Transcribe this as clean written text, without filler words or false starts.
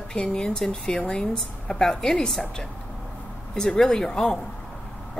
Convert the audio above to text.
Opinions and feelings about any subject. Is it really your own?